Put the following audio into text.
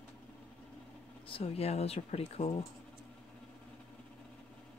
So yeah, those are pretty cool.